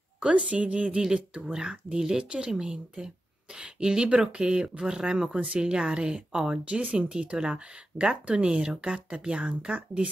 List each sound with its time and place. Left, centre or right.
0.2 s a woman's voice: right
6.7 s a woman's voice: right